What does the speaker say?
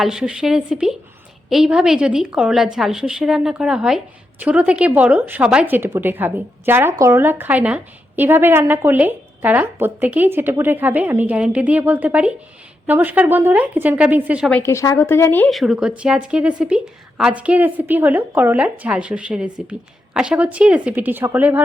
ঝাল সর্ষে রেসিপি। এইভাবে যদি করলার ঝাল সর্ষে রান্না করা হয়, ছোট থেকে বড় সবাই চেটেপুটে খাবে। যারা করলা খায় না, এভাবে রান্না করলে তারা প্রত্যেকেই চেটেপুটে খাবে, আমি গ্যারেন্টি দিয়ে বলতে পারি। নমস্কার বন্ধুরা, কিচেন কার্ভিংসে সবাইকে স্বাগত জানিয়ে শুরু করছি আজকের রেসিপি। আজকের রেসিপি হলো করলার ঝাল সর্ষের রেসিপি। আশা করছি রেসিপিটি সকলে ভালো।